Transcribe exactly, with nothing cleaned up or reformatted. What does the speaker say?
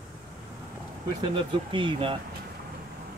Questa è una zucchina.